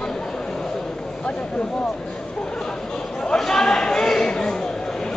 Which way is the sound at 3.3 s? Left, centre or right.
Centre.